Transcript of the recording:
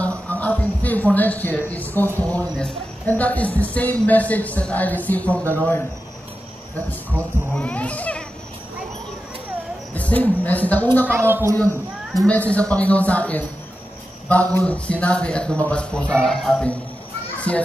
Ang ating theme for next year is Called to Holiness. And that is the same message that I received from the Lord. That is Called to Holiness. The same message. Nauna pa nga po yun. Yung message ng Panginoon sa akin, bago sinabi at lumabas po sa ating.